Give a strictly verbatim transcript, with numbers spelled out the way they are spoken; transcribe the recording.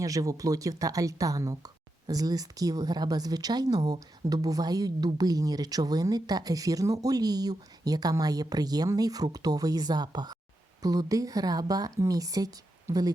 Живоплотів та альтанок. З листків граба звичайного добувають дубильні речовини та ефірну олію, яка має приємний фруктовий запах. Плоди граба містять велику.